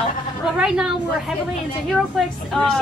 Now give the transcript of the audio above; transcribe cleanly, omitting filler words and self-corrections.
But right now we're heavily into HeroClix.